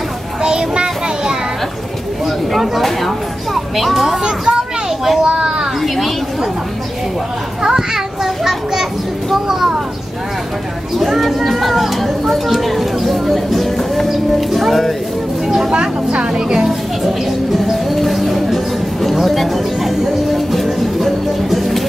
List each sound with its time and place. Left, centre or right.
0.5 s child singing: right
2.2 s a sound: centre
4.2 s a sound: right
5.8 s chatter: centre
7.6 s children playing: centre
11.0 s speech: centre
14.7 s speech: centre
15.7 s speech: right
16.3 s a child's voice: right
16.6 s speech: centre
17.8 s music: centre